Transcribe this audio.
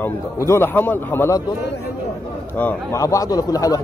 عمده. ودول حملات دول؟ مع بعض ولا كل حال واحد؟